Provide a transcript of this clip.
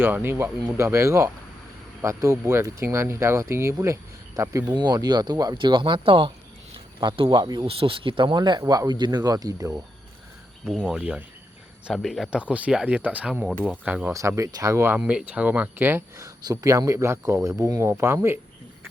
Ni wak wi mudoh berok. Pah tu buai kecing manih, daroh tinggi buleh. Tapi bungo dio tu wak wi ceroh mato. Pah tu wak wi usus kito molek, wak wi jenero tido. Bungo dio ni. Sabit kato khasiat dio tok samo duo perkaro. Sabit caro ambik, caro make, Supi ambik belako weh. Bungo pun ambik.